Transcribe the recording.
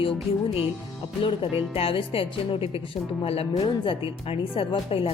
घेऊन येईल, अपलोड करेल, त्यावेळेस त्याचे नोटिफिकेशन तुम्हाला मिळून जातील आणि सर्वात पहिल्यांदा.